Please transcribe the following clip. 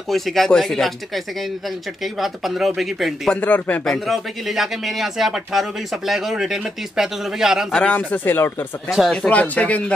कोई शिकायत नहीं, लास्ट कैसे कहीं तक चटकेगी बात। 15 रुपए की पेंटी, 15 रुपए में 15 रुपए की ले जाके मेरे यहाँ से आप 18 रुपए की सप्लाई करो, रिटेल में 30-35 रुपए की आराम से सेल आउट कर सकते हैं। अच्छा, अच्छे के अंदर।